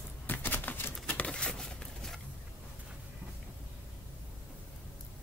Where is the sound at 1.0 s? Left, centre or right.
Left.